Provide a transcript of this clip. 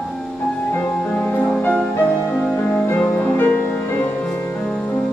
(no speech)